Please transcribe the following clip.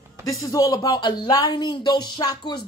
This is all about aligning those chakras.